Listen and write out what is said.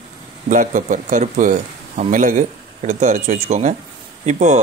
Black pepper, கருப்பு மிளகு எடுத்து அரைச்சி வச்சுக்கோங்க. இப்போது